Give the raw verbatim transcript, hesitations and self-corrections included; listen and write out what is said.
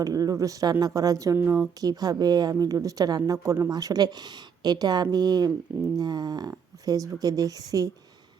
লুডুস রান্না করার জন্য কিভাবে আমি লুডুসটা রান্না করলাম, আসলে এটা আমি ফেসবুকে দেখছি।